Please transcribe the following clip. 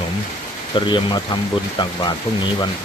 ม เตรียมมาทำบุญตักบาตรพรุ่งนี้วัน